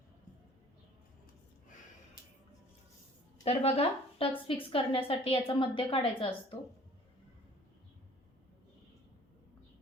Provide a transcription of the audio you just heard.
तर बघा, Tux fix करण्यासाठी याचा मध्य काढायचा असतो.